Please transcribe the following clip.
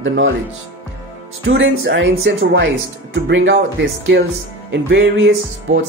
the knowledge. Students are incentivized to bring out their skills in various sports.